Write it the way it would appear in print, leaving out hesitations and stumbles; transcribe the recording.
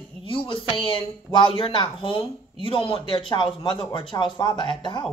You were saying while you're not home, you don't want their child's mother or child's father at the house.